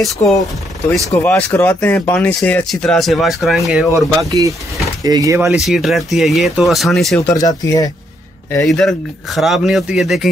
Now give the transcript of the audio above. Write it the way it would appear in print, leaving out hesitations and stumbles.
इसको वॉश करवाते हैं, पानी से अच्छी तरह से वॉश कराएंगे। और बाकी ये वाली सीट रहती है, ये तो आसानी से उतर जाती है, इधर ख़राब नहीं होती है। देखें।